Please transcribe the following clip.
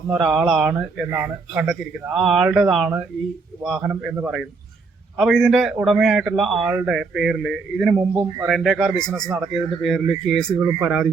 ഒരാളാണ് എന്നാണ് കണ്ടെത്തിയിരിക്കുന്നത്. ആ ആളുടേതാണ് ഈ വാഹനം എന്ന് പറയുന്നത്. അപ്പോൾ ഇതിന്റെ ഉടമയായിട്ടുള്ള ആളുടെ പേരിൽ ഇതിനു മുമ്പും rent car business നടത്തിയതിന്റെ പേരിൽ കേസുകളും പരാതികളും.